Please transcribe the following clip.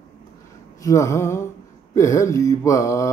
रहा पहली बार।